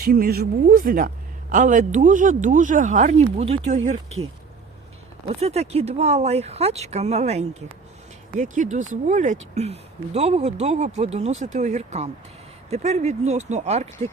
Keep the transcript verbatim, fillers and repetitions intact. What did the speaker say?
Міжвузля, але дуже-дуже гарні будуть огірки. Оце такі два лайфхачка маленьких, які дозволять довго-довго плодоносити огіркам. Тепер відносно Арктики.